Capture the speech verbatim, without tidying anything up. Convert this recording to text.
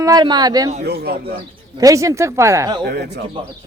Var mı abim? Yok abla. Peşin tık para. Evet abla.